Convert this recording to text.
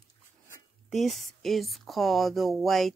This is called the white.